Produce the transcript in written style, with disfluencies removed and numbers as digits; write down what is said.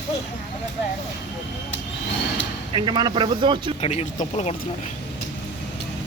ఇంకా మన ప్రభుత్వం వచ్చి ఇక్కడ తప్పులు కొడుతున్నారు.